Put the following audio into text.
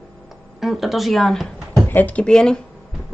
Mutta tosiaan, hetki pieni.